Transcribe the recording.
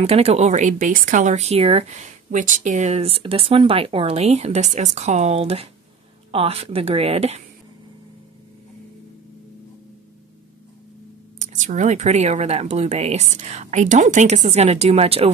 I'm going to go over a base color here, which is this one by Orly. This is called Off the Grid. It's really pretty over that blue base. I don't think this is going to do much over.